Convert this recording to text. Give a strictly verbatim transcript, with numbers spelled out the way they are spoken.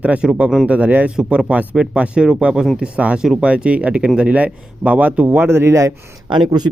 सतराशे रुपयापर्यंत झाले आहे. सुपर फॉस्फेट पाचशे रुपयापासून ते सहाशे रुपयाची या ठिकाणी झालेली आहे. भावात वाढ झालेली आहे आणि कृषी.